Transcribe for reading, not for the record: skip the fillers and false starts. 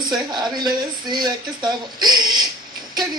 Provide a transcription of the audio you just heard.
Aconsejaba y le decía que estaba, que